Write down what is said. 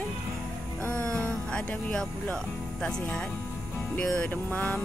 Adawiyah pula tak sihat. Dia demam.